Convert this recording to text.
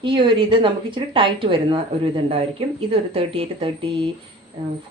ഈ ഒരു ഇത് നമുക്ക് ഇച്ചിരി ടൈറ്റ് വരുന്ന ഒരു ഇതുണ്ടായിരിക്കും. ഇതൊരു 38 30.